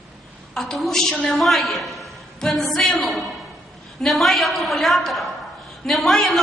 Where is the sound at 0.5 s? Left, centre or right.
Centre.